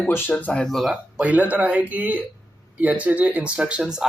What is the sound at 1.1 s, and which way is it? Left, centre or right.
Speech, centre.